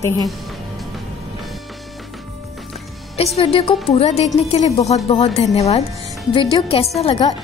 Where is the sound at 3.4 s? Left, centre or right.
Centre.